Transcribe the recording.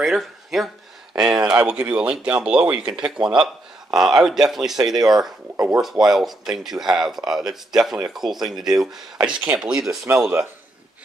Here, and I will give you a link down below where you can pick one up. I would definitely say they are a worthwhile thing to have. That's definitely a cool thing to do. I just can't believe the smell of the.